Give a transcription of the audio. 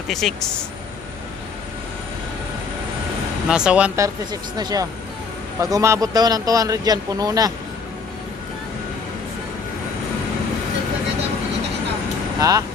Nasa 136 na siya. Pag umabot daw ng 200 yan, puno na. Ha?